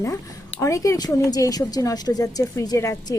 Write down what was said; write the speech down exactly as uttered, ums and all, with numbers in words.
না। অনেকের শুনি যে এই সবজি নষ্ট যাচ্ছে, ফ্রিজে রাখছি।